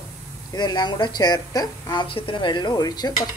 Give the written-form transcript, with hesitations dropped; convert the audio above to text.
ഇതെല്ലാം കൂടെ ചേർത്ത് ആവശ്യത്തിന് വെള്ളം ഒഴിച്ച് കുറച്ച്.